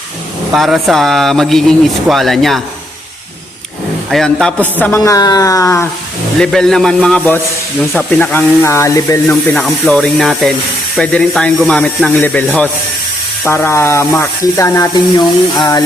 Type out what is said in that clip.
Para sa magiging eskwala niya. Ayan, tapos sa mga level naman mga boss, yung sa pinakang level ng pinakang flooring natin, pwede rin tayong gumamit ng level hose para makita natin yung